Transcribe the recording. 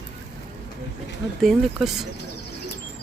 Один якось.